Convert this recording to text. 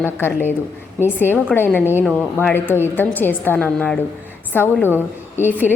అనక్కర్లేదు. మీ సేవకుడైన నేను వాడితో యుద్ధం చేస్తానన్నాడు. సౌలు ఈ